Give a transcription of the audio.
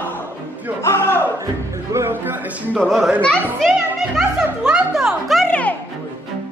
Tío, el culo de Oscar es sin dolor, ¿eh? ¡Sí, hazme caso, tu auto! ¡Corre!